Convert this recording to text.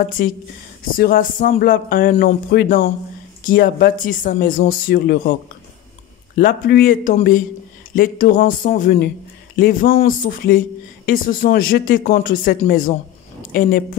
Pratique sera semblable à un homme prudent qui a bâti sa maison sur le roc. La pluie est tombée, les torrents sont venus, les vents ont soufflé et se sont jetés contre cette maison. Elle n'est